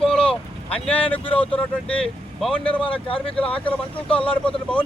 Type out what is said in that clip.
అన్యాయానికి గురవుతున్నటువంటి భవన నిర్మాణ కార్మికుల ఆకలి మంటలతో అల్లాడిపోతున్న భవన.